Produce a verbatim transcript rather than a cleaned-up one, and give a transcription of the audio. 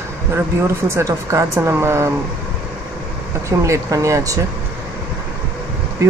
ஒரு beautiful set of கார்ட்ஸை நம்ம accumulate பண்ணியாச்சு.